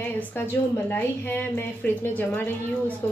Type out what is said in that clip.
इसका जो मलाई है मैं फ्रिज में जमा रही हूँ, उसको।